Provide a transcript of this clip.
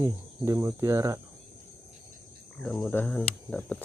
Di Mutiara. Mudah-mudahan dapat.